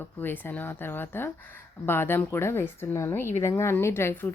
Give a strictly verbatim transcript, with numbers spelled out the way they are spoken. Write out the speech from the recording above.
పప్పు వేసాను. ఆ తర్వాత బాదం కూడా వేస్తున్నాను. ఈ విధంగా అన్ని డ్రై ఫ్రూట్స్.